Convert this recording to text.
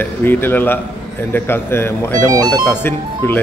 വീട്ടിലുള്ള എന്റെ മോളുടെ കസിൻ പിള്ളേർ.